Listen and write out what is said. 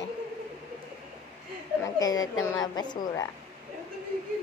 Magkalat ng mga basura.